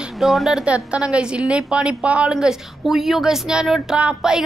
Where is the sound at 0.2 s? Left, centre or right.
Centre.